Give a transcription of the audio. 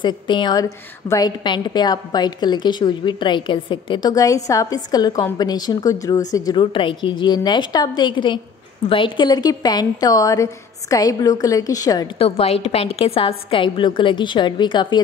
सकते हैं और वाइट पैंट पे आप वाइट कलर के शूज़ भी ट्राई कर सकते हैं। तो गाइस आप इस कलर कॉम्बिनेशन को ज़रूर से ज़रूर ट्राई कीजिए। नेक्स्ट आप देख रहे हैं वाइट कलर की पैंट और sky blue colour की शर्ट। तो वाइट पैंट के साथ sky blue colour की शर्ट भी काफ़ी।